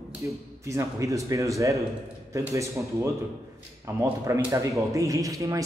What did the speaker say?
Eu fiz na corrida os pneus zero, tanto esse quanto o outro, a moto pra mim tava igual. Tem gente que tem mais